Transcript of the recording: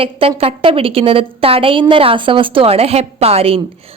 രക്തം കട്ട പിടിക്കുന്നത് തടയുന്ന രാസവസ്തുവാണ് ഹെപ്പാരിൻ.